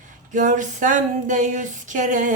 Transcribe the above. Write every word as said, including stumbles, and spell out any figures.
Görsem de yüz kere.